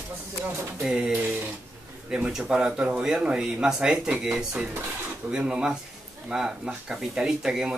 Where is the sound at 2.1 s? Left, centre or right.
Centre.